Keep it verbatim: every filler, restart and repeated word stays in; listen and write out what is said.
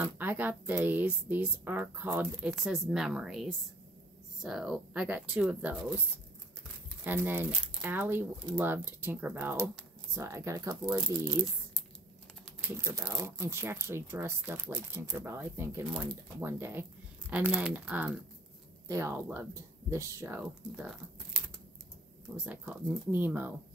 Um, I got these. These are called, it says Memories. So I got two of those. And then Allie loved Tinkerbell. So I got a couple of these. Tinkerbell. And she actually dressed up like Tinkerbell, I think, in one, one day. And then um, they all loved this show. The, what was that called? Nemo.